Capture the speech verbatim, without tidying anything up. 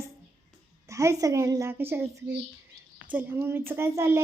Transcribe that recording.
हाय सगळ्यांना, कशा आहेत सगळे? चला, मम्मीचं काय चाललंय?